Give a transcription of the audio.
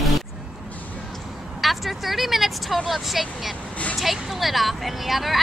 After 30 minutes total of shaking it, we take the lid off and we have our